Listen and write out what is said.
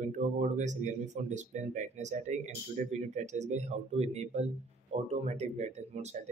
Going to talk about guys Realme phone display and brightness setting, and today video that is guys how to enable automatic brightness mode setting.